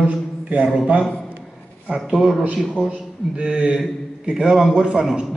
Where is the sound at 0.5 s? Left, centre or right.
Right.